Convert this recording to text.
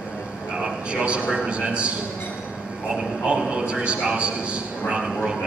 She also represents all the military spouses around the world.